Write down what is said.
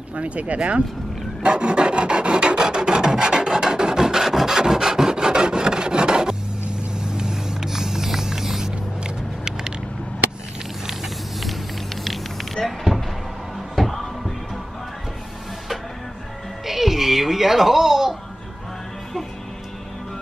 Let me take that down. There. Hey, we got a hole.